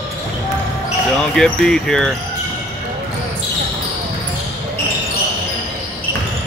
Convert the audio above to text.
Don't get beat here.